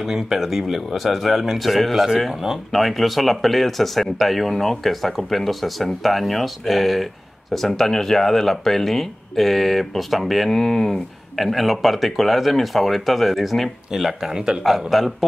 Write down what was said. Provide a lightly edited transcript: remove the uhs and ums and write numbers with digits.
Imperdible, güey. O sea, realmente es un clásico, ¿no? No, incluso la peli del 61, que está cumpliendo 60 años, 60 años ya de la peli, pues también en lo particular es de mis favoritas de Disney. Y la canta el cabrón. A tal